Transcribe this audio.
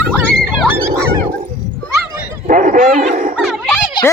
First prize.